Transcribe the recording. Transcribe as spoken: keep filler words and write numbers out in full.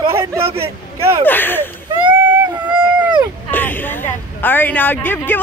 Go ahead and dump it. Go. All right, now give give.